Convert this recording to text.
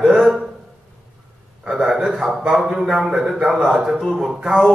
Đức học bao nhiêu năm, Đại Đức trả lời cho tôi một câu.